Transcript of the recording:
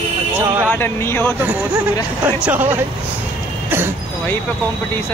अच्छा गार्डन नहीं है वो तो बहुत दूर है। अच्छा भाई, तो वहीं पे कंपटीशन।